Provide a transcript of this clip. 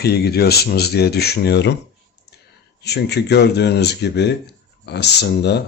İyi gidiyorsunuz diye düşünüyorum. Çünkü gördüğünüz gibi aslında.